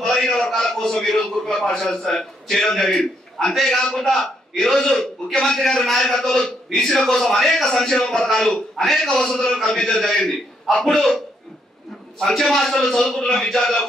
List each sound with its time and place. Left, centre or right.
0.0 s a sound: centre
0.6 s a man's voice: centre
12.2 s a man's voice: centre